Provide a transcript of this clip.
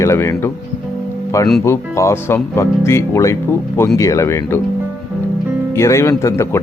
எழ வேண்டும். பண்பு, பாசம், பக்தி, உழைப்பு பொங்கி எழ வேண்டும். இறைவன் தந்த.